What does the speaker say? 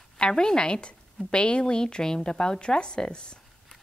Every night, Bailey dreamed about dresses.